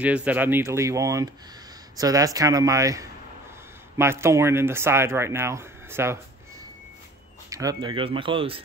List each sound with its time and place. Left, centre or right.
0.0 s speech: centre
7.4 s speech: centre